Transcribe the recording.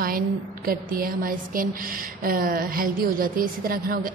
Shine करती है, हमारी स्किन हेल्दी हो जाती है। इसी तरह खाना हो गया।